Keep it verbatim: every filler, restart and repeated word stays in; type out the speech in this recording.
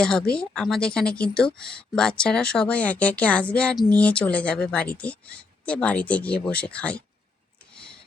হবে। আমাদের এখানে কিন্তু বাচ্চারা সবাই একে একে আসবে আর নিয়ে চলে যাবে বাড়িতে, দিয়ে বাড়িতে গিয়ে বসে খায়।